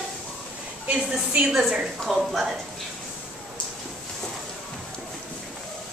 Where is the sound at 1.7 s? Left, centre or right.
Centre.